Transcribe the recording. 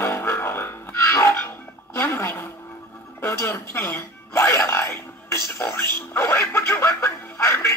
Republic. Young Audio player. My ally is the Force. Away, put your weapon. I